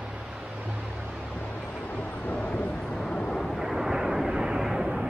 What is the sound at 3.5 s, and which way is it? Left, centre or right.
Vehicle, centre.